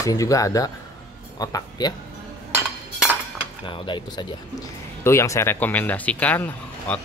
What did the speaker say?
Sini juga ada otak ya. Nah, udah itu saja. Itu yang saya rekomendasikan.